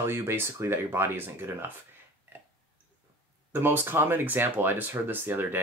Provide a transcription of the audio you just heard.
Tell you basically that your body isn't good enough. The most common example, I just heard this the other day.